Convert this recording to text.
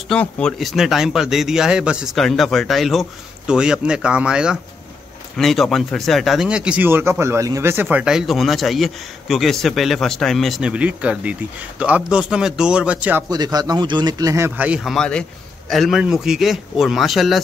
दोस्तों, और इसने टाइम पर दे दिया है, बस इसका अंडा फर्टाइल हो तो ही अपने काम आएगा, नहीं तो अपन फिर से हटा देंगे, किसी और का पलवा लेंगे। वैसे फर्टाइल तो होना चाहिए क्योंकि इससे पहले फर्स्ट टाइम में इसने ब्रीड कर दी थी। तो अब दोस्तों मैं दो और बच्चे आपको दिखाता हूँ जो निकले हैं भाई हमारे एलमंड मुखी के, और माशाल्लाह।